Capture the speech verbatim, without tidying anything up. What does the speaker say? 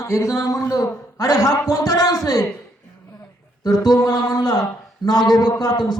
एक जण म्हणलं, अरे हा कोणता डान्स आहे? तर तो मला म्हणला, नागोबा कातन.